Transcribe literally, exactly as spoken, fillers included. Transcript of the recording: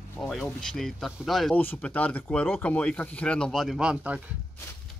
ovaj obični i tako dalje. Ovo su petarde koje rokamo i kak ih redom vadim van, tak.